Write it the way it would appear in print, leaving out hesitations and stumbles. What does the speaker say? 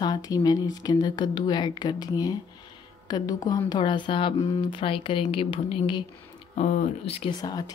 साथ ही मैंने इसके अंदर कद्दू ऐड कर दिए हैं। कद्दू को हम थोड़ा सा फ्राई करेंगे, भुनेंगे और उसके साथ।